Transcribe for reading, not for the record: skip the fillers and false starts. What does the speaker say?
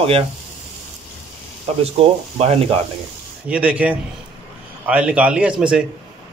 हो गया, तब इसको बाहर निकाल लेंगे। ये देखें, ऑयल निकाल लिया इसमें से।